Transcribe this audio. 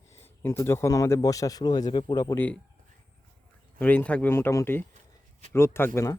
কিন্তু যখন আমাদের বর্ষা শুরু হয়ে যাবে, পুরোপুরি রেইন থাকবে, মোটামুটি রোদ থাকবে না।